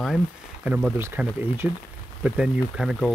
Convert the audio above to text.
And her mother's kind of aged, but then you kind of go